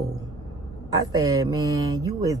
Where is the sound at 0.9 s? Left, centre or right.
Centre.